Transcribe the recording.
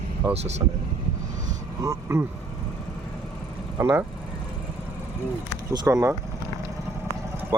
Houses అనేవి. అన్నా, చూసుకో అన్నా.